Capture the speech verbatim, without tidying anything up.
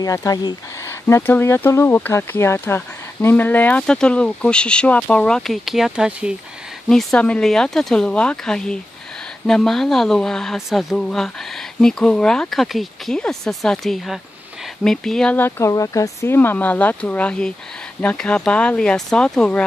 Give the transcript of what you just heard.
Tahi, Natalia tolu kakiata, Nimeleata tolu kushushua paraki kiatahi, Nisamiliata tolu akahi, Namala lua hasalua, Nikoraka kikia sasatiha, Mipiala karaka sima malaturahi, Nakabalia sotora.